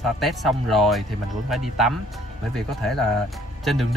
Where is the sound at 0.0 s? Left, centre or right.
Centre.